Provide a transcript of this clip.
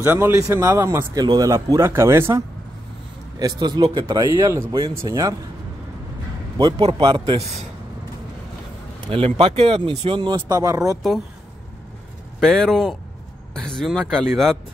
Ya no le hice nada más que lo de la pura cabeza. Esto es lo que traía, les voy a enseñar. Voy por partes. El empaque de admisión no estaba roto, pero es de una calidad.